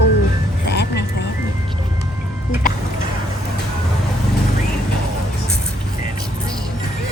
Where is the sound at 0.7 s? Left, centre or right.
Left.